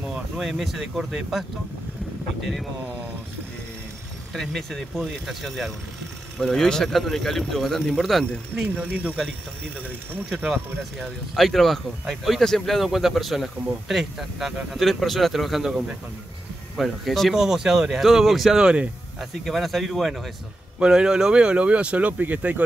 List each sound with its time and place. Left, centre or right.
0.1 s speech: centre
4.3 s speech: centre
8.6 s speech: right
10.4 s speech: centre
16.7 s speech: centre
18.6 s speech: centre
19.4 s speech: centre
20.8 s speech: centre